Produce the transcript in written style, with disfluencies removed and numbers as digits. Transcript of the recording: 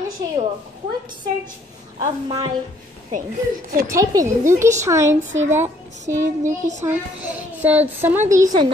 I'm going to show you a quick search of my thing. So type in Lucas Hines. See that? See Lucas Hines? So some of these are